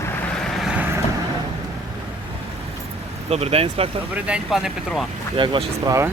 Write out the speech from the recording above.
Добрий день, інспектор. Добрий день, пане Петро. Як ваші справи?